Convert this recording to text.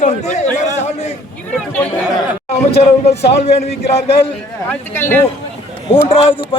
அமைச்சர் அவர்கள் சால்வை அணிவிக்கிறார்கள். மூன்றாவது.